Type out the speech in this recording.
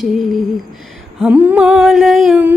అమ్మాలయం.